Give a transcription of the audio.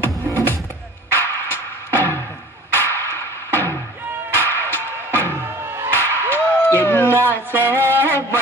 என்ன?